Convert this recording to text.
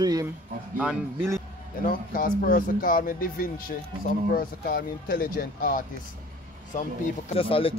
Dream and believe, you know, cause person call me Da Vinci, some person call me intelligent artist, some people just a little.